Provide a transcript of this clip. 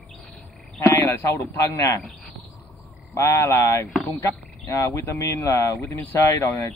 Hai là sâu đục thân nè. Ba là cung cấp vitamin là vitamin C rồi.